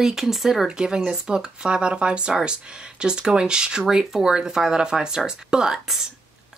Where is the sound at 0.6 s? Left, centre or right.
Centre.